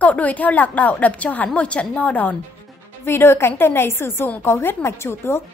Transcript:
Cậu đuổi theo Lạc Đạo đập cho hắn một trận no đòn. Vì đôi cánh tay này sử dụng có huyết mạch chu tước.